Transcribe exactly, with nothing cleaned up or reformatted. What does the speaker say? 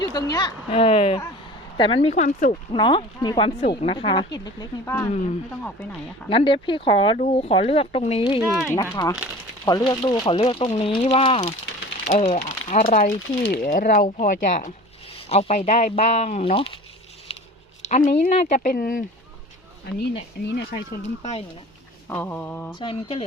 อยู่ตรงเนี้ย เออ แต่มันมีความสุขเนาะมีความสุขนะคะ เป็นธุรกิจเล็กๆในบ้าน อืม ไม่ต้องออกไปไหนอะค่ะ งั้นเดี๋ยวพี่ขอดูขอเลือกตรงนี้อีกนะคะ ขอเลือกดูขอเลือกตรงนี้ว่า เอออะไรที่เราพอจะเอาไปได้บ้างเนาะอันนี้น่าจะเป็น อันนี้เนี่ยอันนี้เนี่ยชายชนรุ่นป้ายหนูนะ อ๋อ ใช่มันจะเหลือ